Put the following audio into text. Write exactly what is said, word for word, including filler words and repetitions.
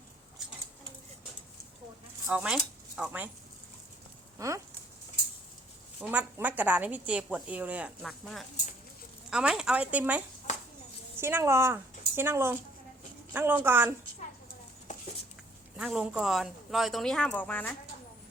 ออกไหม ออกไหม หืม มัดมัดกระดาษให้พี่เจปวดเอวเลยอะหนักมาก เอาไหม เอาไอติมไหม ชี้นั่งรอ ชี้นั่งลง นั่งลงก่อน นั่งลงก่อน รออยู่ตรงนี้ห้ามออกมานะ